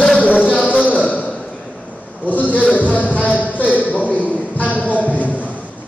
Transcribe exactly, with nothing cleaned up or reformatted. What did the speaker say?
这个国家真的，我是觉得太太对农民太不公平了。